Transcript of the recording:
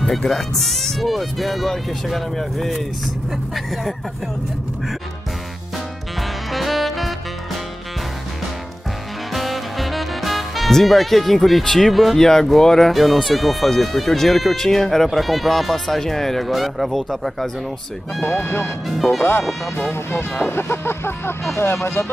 É grátis. Putz, bem agora que ia chegar na minha vez. Já vou fazer outra. Desembarquei aqui em Curitiba e agora eu não sei o que eu vou fazer, porque o dinheiro que eu tinha era pra comprar uma passagem aérea, agora pra voltar pra casa eu não sei. Tá bom, viu? Voltar? Tá bom, vou voltar. É, mas.